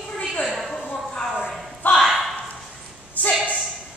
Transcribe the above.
Pretty good. Now put more power in. 5, 6.